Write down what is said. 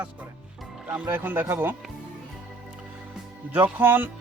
কাজ করে। আমরা এখন দেখাবো যখন।